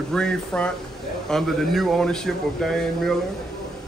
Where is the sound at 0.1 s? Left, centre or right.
Centre.